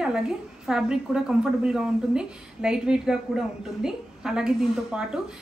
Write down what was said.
అలాగే ఫ్యాబ్రిక్ కూడా కంఫర్టబుల్గా ఉంటుంది, లైట్ వెయిట్గా కూడా ఉంటుంది. అలాగే దీంతో పాటు